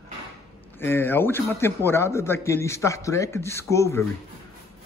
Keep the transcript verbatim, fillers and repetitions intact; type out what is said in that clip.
É, a última temporada daquele Star Trek Discovery.